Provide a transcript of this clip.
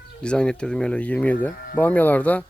Dizayn ettirdiğim yerler 27. Bamyalarda.